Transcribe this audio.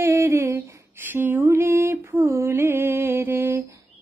রে শিউলি ফুলে রে।